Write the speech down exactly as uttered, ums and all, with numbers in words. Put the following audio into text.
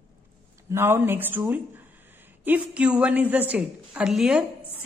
Now next rule, if Q one is the state, earlier.